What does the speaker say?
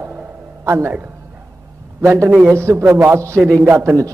అన్నాడు. వెంటనే యేసు ప్రభు ఆశ్చర్యంగా అతన్ని